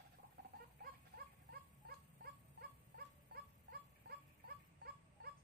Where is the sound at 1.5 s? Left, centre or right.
Right.